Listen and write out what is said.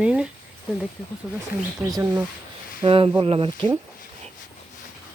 না, দেখতে কচু গাছের মতো, এই জন্য বললাম আর কি।